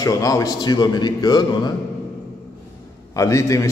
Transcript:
Estilo americano, né? Ali tem um